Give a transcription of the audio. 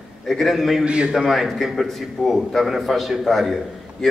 A grande maioria também de quem participou estava na faixa etária